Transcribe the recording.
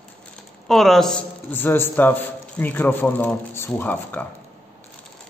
Oraz zestaw mikrofono-słuchawka.